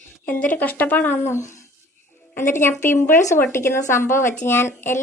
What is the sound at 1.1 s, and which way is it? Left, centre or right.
Speech, left.